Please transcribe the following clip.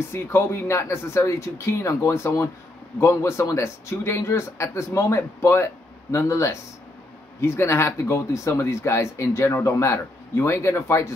See Colby not necessarily too keen on going with someone that's too dangerous at this moment, but nonetheless, he's going to have to go through some of these guys in general. Don't matter. You ain't going to fight just